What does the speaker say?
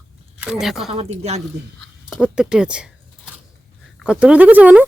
দেখো আমার দিক দিয়ে আগে দে। প্রত্যেকটি আছে। কতগুলো দেখেছো মানু?